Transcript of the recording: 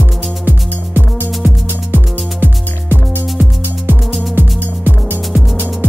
(no speech)